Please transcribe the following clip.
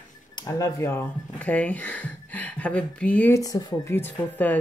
I love y'all, okay? Have a beautiful, beautiful Thursday.